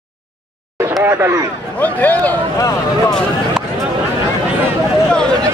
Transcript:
Irshad Ali.